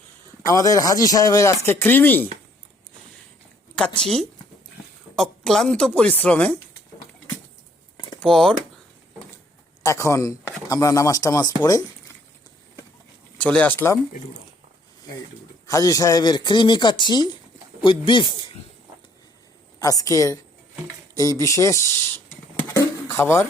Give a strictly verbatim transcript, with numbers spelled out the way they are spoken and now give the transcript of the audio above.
আমাদের হাজি সাহেবের আজকে ক্রিমি কাচ্চি অক্লান্ত পরিশ্রমে পর এখন আমরা নামাজ টামাজ পড়ে চলে আসলাম। হাজি সাহেবের creamy kacchi with beef আজকের এই বিশেষ খাবার।